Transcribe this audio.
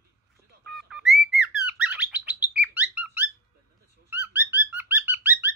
直到拔下脖子上的电脑，他才逐渐恢复清醒。本能的求生欲望让他。